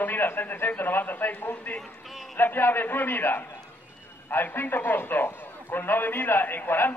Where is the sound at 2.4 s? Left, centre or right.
Left.